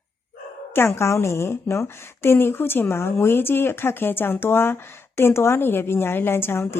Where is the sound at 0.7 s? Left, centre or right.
Left.